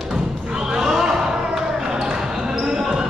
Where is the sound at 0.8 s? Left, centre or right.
Centre.